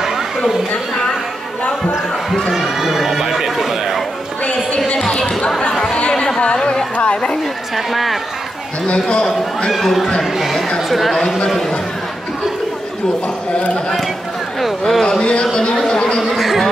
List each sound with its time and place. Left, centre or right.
2.5 s neigh: centre
6.1 s music: centre
6.4 s chatter: left
7.7 s speech: centre
9.1 s a man's voice: left
9.7 s speech: centre
11.1 s a man's voice: centre
14.6 s a sound: centre
15.1 s a man's voice: left
15.7 s a sound: centre
16.3 s a sound: centre